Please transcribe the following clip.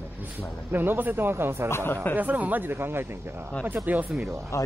でものぼせてまう可能性あるからな。いや、それもマジで考えてんけど、まあちょっと様子見るわ。あ。